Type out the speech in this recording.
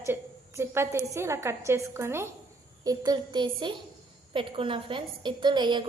చిప్ప తీసి ఇలా కట్ చేసుకొని ఇత్తులు తీసి పెట్టుకున్నా ఫ్రెండ్స్. ఇత్తులు వేయకూడదు.